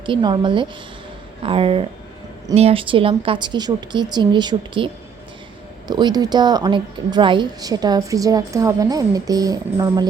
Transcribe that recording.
কি নর্মালি। আর নিয়ে আসছিলাম কাচকি শুটকি, চিংড়ি শুটকি। তো ওই দুইটা অনেক ড্রাই, সেটা ফ্রিজে রাখতে হবে না, এমনিতেই নর্মালি।